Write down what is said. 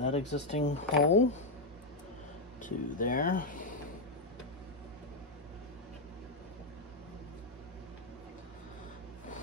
That existing hole to there.